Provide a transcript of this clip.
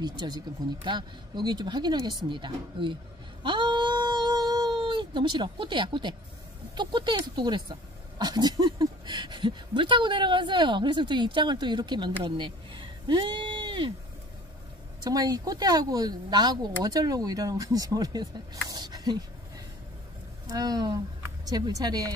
있죠. 지금 보니까 여기 좀 확인하겠습니다. 여기 아, 너무 싫어. 꽃대야, 꽃대. 또 꽃대에서 또 그랬어. 물 타고 내려가세요. 그래서 또 입장을 또 이렇게 만들었네. 정말 이 꽃대하고 나하고 어쩌려고 이러는 건지 모르겠어요. 아유, 제불 차례.